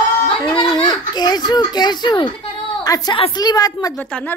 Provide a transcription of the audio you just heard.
Cashew cashew, अच्छा असली बात मत बताना।